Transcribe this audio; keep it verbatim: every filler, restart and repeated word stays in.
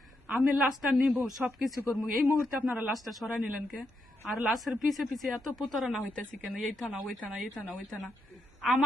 আমি লাশটা নিব, সবকিছু করবো। এই মুহূর্তে আপনারা লাশটা সরাই নিলেন কে? আর লাশের পিছে পিছে এত প্রতারণা হইতেছে কেন? এই থানা, ওই থানা, এই থানা, ওই থানা। আমার।